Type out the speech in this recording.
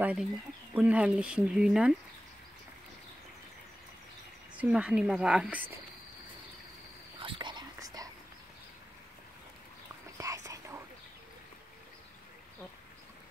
Bei den unheimlichen Hühnern. Sie machen ihm aber Angst. Du brauchst keine Angst haben. Guck mal, da ist ein Huhn.